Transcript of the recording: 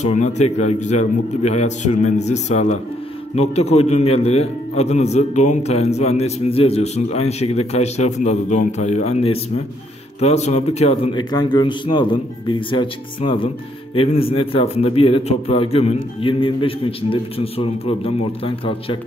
Sonra tekrar güzel, mutlu bir hayat sürmenizi sağlar. Nokta koyduğum yerlere adınızı, doğum tarihinizi ve anne isminizi yazıyorsunuz. Aynı şekilde karşı tarafın da adı, doğum tarihi ve anne ismi. Daha sonra bu kağıdın ekran görüntüsünü alın, bilgisayar çıktısını alın. Evinizin etrafında bir yere toprağa gömün. 20-25 gün içinde bütün sorun, problem ortadan kalkacak.